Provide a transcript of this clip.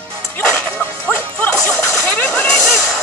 よっほいそらよっヘルブレイズ。